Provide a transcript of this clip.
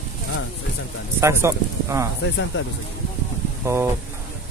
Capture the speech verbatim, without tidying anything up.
Ha, sakson talik. sakson, ha. sakson talik. Xo'p.